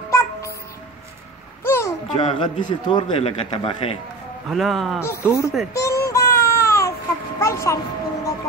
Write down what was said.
تک سپین. چې هغه داسې تور دی لکه طبخې. هلا تور دی. سپین دی، ستا بل شان سپین دی.